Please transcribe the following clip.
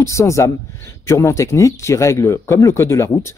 Sans âme, purement technique, qui règle, comme le code de la route,